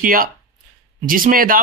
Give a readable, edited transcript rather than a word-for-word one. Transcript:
किया, जिसमें।